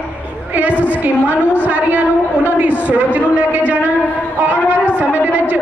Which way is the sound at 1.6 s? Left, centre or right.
Right.